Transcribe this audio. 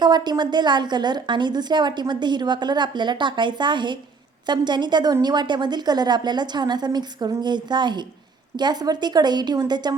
एका वाटीमध्ये लाल कलर आणि दुसऱ्या वाटीमध्ये हिरवा कलर आपल्याला टाकायचा आहे. चमच्यानी त्या दोन्ही वाट्यामधील कलर आपल्याला छान असा मिक्स करून घ्यायचा आहे. गॅसवरती कढई ठेवून त्याच्यामध्ये.